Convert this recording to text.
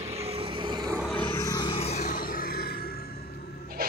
(no speech)